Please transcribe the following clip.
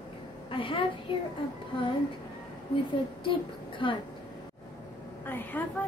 I have here a pug with a deep cut. I have a